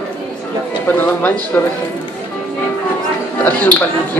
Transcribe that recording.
Επαναλαμβάνεις τώρα. Αρχίζουμε πάλι την αρχή.